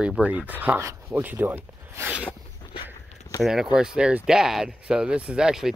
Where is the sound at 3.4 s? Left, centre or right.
Centre.